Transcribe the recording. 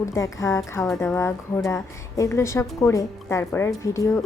দেখা, খাওয়া দাওয়া, ঘোরা এগুলো সব করে তারপর আর ভিডিও।